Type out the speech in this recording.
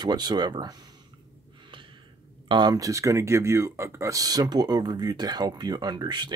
Whatsoever. I'm just going to give you a simple overview to help you understand.